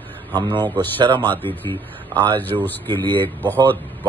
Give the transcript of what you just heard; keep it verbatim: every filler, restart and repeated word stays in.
हम लोगों को शर्म आती थी, आज उसके लिए एक बहुत।